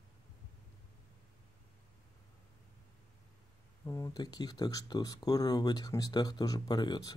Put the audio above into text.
Вот таких, так что скоро в этих местах тоже порвется.